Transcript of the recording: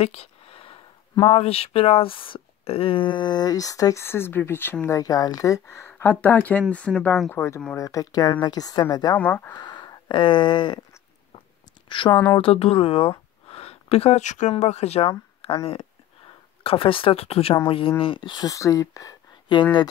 Maviş biraz isteksiz bir biçimde geldi. Hatta kendisini ben koydum oraya. Pek gelmek istemedi ama şu an orada duruyor. Birkaç gün bakacağım. Hani kafeste tutacağım o yeni süsleyip yenilediğim.